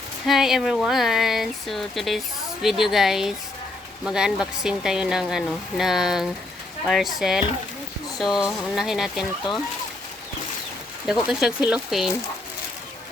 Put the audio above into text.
Hi everyone! So today's video guys, mag-unboxing tayo ng parcel. So unahin natin to. Dako kay siya cellophane.